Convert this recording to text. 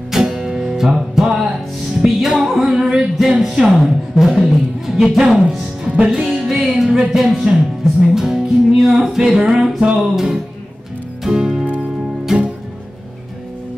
I've botched beyond redemption. Luckily, you don't believe in redemption. This may work in your favor, I'm told.